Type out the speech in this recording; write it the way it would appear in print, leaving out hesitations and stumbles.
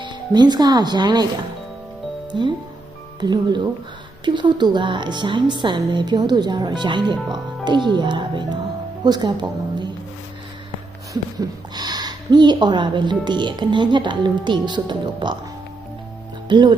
မင်းစကားကရိုင်းလိုက်တာဟင်ဘလို့ဘလို့ပြုတ်လို့သူကရိုင်းဆန်ပဲပြောသူကြတော့ရိုင်းတယ်ပေါ့တိတ်ရရတာပဲနော်ဟိုစကပုံလုံးလေးမိအော်ရာပဲလူတည်ရဲ့ကနန်းညက်တာလူမသိဘူးဆိုတလို့ပေါ့ဘလို့။